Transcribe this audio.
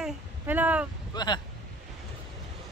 Hello.